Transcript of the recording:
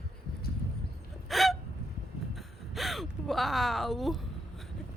Wow.